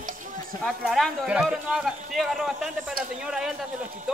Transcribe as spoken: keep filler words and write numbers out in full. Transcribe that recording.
Aclarando, el oro no haga, sí agarró bastante, pero la señora Elda se los quitó.